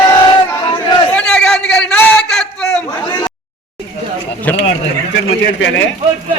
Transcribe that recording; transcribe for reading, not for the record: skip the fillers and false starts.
సోనియా గాంధీ గారి నాయకత్వం.